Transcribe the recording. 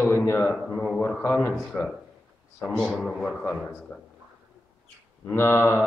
Населення Новоархангельська, самого Новоархангельська, на